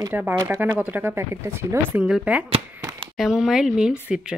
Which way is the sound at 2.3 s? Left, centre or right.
Centre.